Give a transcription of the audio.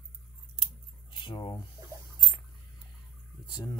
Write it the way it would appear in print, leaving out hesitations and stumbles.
So it's in.